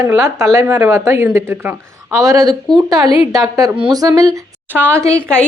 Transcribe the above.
தலைமறைவாக தான் இருந்துட்டு இருக்கிறான். அவரது கூட்டாளி டாக்டர் முசமில் ஷாகில்.